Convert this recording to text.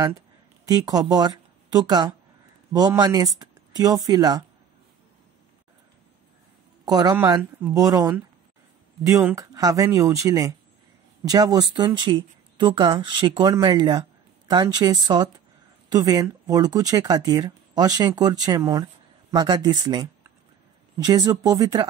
ती खबर तुका भोवमानेस्त थियोफिला कोरोमान बरोवन दिवंक हांवें येवजिलें. ज्या वस्तूंची तुका शिकवण मेळ्ळ्या तांचें सत तुवें वळखुचे खातीर अशें करचें म्हूण म्हाका दिसलें. जेजू पवित्र.